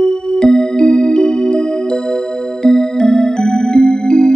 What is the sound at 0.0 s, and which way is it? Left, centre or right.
Music, left.